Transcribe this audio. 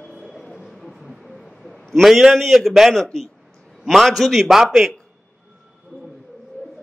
મહિનાની એક બેન હતી, માં જુદી બાપ એક.